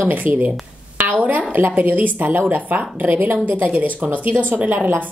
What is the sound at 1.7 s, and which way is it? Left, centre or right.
A woman's voice, right.